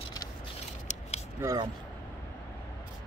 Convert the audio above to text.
Right on.